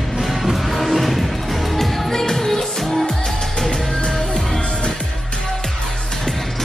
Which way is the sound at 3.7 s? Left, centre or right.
Left.